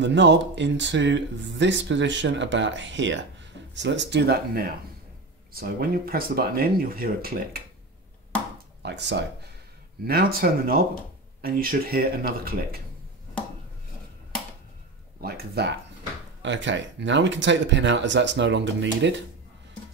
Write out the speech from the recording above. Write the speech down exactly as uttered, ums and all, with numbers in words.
The knob into this position about here. So let's do that now. So when you press the button in, you'll hear a click, like so. Now turn the knob and you should hear another click, like that. Okay, now we can take the pin out as that's no longer needed.